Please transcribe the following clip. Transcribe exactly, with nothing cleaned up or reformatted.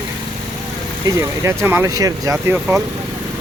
এই যে এটা হচ্ছে মালয়েশিয়ার জাতীয় ফল।